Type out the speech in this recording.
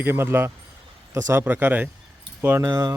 अमेरिकेमधला तसा हा प्रकार आहे, पण.